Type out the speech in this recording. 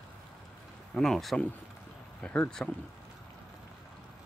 I don't know, something. I heard something.